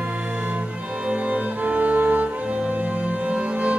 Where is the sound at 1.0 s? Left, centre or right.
Right.